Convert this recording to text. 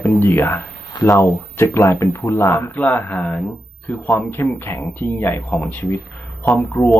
เป็นเหยื่อ เราจะกลายเป็นผู้ล่าความกล้าหาญคือความเข้มแข็งที่ยิ่งใหญ่ของชีวิต ความกลัว